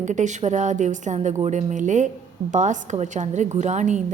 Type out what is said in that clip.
ವೆಂಕಟೇಶ್ವರ ದೇವಸ್ಥಾನದ ಗೋಡೆ ಮೇಲೆ ಬಾಸ್ ಕವಚ ಅಂದರೆ ಗುರಾಣಿಯಿಂದ.